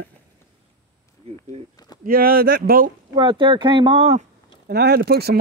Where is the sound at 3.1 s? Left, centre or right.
Centre.